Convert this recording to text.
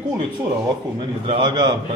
Cool je cura ovako, meni je draga, pa.